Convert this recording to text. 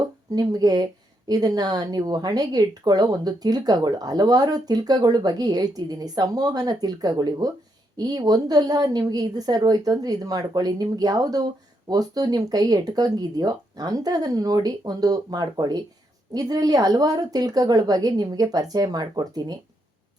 ನಿಮಗೆ ಇದನ್ನು ನೀವು ಹಣೆಗೆ ಇಟ್ಕೊಳ್ಳೋ ಒಂದು ತಿಲಕಗಳು, ಹಲವಾರು ತಿಲಕಗಳ ಬಗ್ಗೆ ಹೇಳ್ತಿದ್ದೀನಿ. ಸಂಮೋಹನ ತಿಲಕಗಳಿವು. ಈ ಒಂದಲ್ಲ ನಿಮಗೆ ಇದು ಸರಿ ಹೋಯ್ತು ಅಂದರೆ ಇದು ಮಾಡ್ಕೊಳ್ಳಿ. ನಿಮ್ಗೆ ಯಾವುದು ವಸ್ತು ನಿಮ್ಮ ಕೈ ಎಟ್ಕಂಗಿದೆಯೋ ಅಂಥದನ್ನು ನೋಡಿ ಒಂದು ಮಾಡ್ಕೊಳ್ಳಿ. ಇದರಲ್ಲಿ ಹಲವಾರು ತಿಲಕಗಳ ಬಗ್ಗೆ ನಿಮಗೆ ಪರಿಚಯ ಮಾಡಿಕೊಡ್ತೀನಿ.